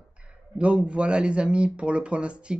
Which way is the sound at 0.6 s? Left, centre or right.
Right.